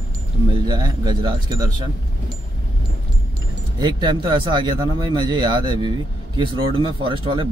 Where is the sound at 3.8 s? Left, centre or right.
Centre.